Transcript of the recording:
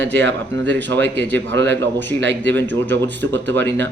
যে আপনাদের সবাইকে যে ভালো লাগলে অবশ্যই লাইক দেবেন, জোর জবরদস্তি করতে পারি না।